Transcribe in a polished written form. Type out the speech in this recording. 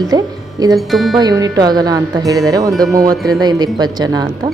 ಅಲ್ಲದೆ ಇದರಲ್ಲಿ ತುಂಬ ಯೂನಿಟು ಆಗಲ್ಲ ಅಂತ ಹೇಳಿದ್ದಾರೆ, ಒಂದು 30ರಿಂದ 20 ಜನ ಅಂತ.